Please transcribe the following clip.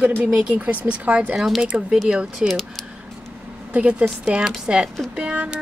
Going to be making Christmas cards, and I'll make a video too. Look at the stamp set, the banner.